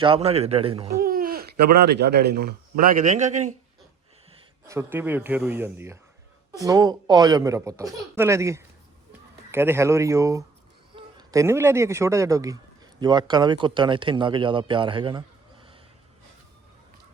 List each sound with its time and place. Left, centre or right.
0.0 s speech: centre
4.6 s speech: centre